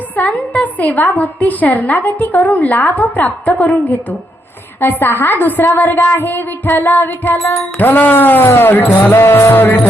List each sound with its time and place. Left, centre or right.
0.2 s a woman's voice: left